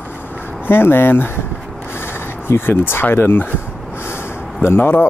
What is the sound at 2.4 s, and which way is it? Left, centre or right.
Speech, left.